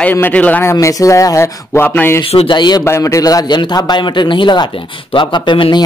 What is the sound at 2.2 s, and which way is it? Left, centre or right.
Speech, left.